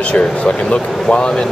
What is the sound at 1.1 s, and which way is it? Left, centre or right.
Speech, left.